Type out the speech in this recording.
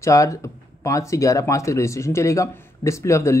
4/5 से 11/5 तक रजिस्ट्रेशन चलेगा। Display of the